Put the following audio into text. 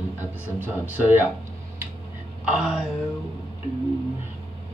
At the same time. So yeah, I'll do.